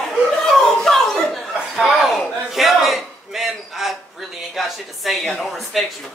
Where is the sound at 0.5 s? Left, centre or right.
Centre.